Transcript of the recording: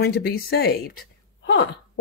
Going to be saved. Huh.